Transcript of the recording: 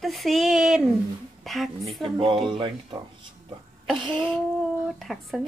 Fin. Tack så Mycket bra mycket. Längtar. Åh, tack så.